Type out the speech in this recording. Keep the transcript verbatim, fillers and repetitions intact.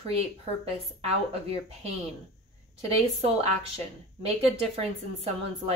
Create purpose out of your pain. Today's soul action, make a difference in someone's life.